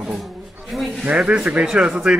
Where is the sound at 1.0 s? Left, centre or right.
Right.